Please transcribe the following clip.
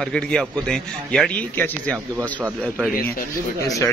Market की आपको दें। यार ये क्या चीज़ें आपके पास पड़ी हैं? ये।